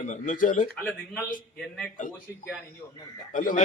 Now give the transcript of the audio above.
എന്ന് വെച്ചാല് അല്ല, നിങ്ങൾ എന്നെ ക്രൂശിക്കാൻ ഇനി ഒന്നുമില്ല. അല്ല.